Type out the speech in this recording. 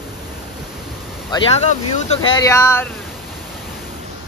और यहाँ का व्यू तो खैर यार।